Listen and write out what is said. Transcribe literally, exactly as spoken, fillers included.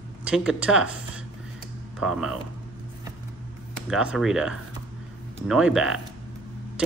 Tinkatuff, Pawmo, Gothorita, Noibat,